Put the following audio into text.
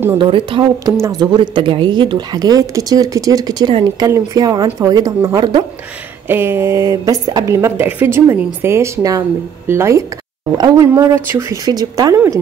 نضارتها وبتمنع ظهور التجاعيد والحاجات كتير كتير كتير هنتكلم فيها وعن فوائدها النهارده. بس قبل ما ابدا الفيديو ما ننساش نعمل like، وأول مرة تشوفي الفيديو بتاعنا ما.